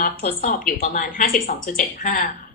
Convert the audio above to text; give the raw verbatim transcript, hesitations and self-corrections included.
ลัพธ์ทดสอบอยู่ประมาณ ห้าสิบสองจุดเจ็ดห้า ค่ะ